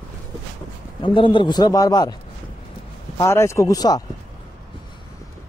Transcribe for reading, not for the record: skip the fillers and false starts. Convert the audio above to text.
अंदर अंदर घुस रहा बार बार, आ रहा है इसको गुस्सा।